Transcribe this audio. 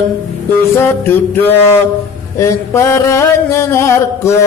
Tusaduda ing perang ngarga.